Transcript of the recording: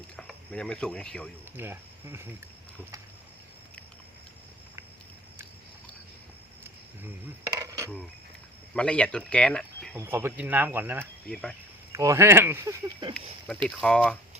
มันยังไม่สุกยังเขียวอยู่ เนี่ย มันละเอียดจนแกนอ่ะ ผมขอไปกินน้ำก่อนได้ไหม กินไป โอ้แห้ง มันติดคอ